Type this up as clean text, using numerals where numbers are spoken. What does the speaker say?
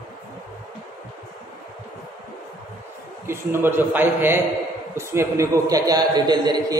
Question number जो 5 है उसमें अपने को क्या क्या डिटेल दे रखी है।